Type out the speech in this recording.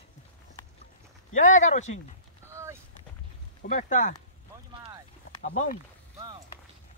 E aí, garotinho? Oi. Como é que tá? Bom demais. Tá bom? Bom.